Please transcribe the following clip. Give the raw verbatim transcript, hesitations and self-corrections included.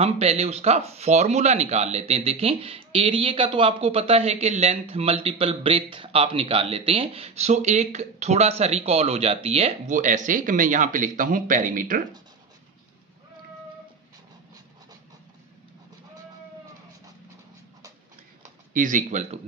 हम पहले उसका फॉर्मूला निकाल लेते हैं। देखें एरिया का तो आपको पता है कि length multiple breadth आप निकाल लेते हैं। सो एक थोड़ा सा रिकॉल हो जाती है वो ऐसे कि मैं यहां पे लिखता हूं perimeter is equal to.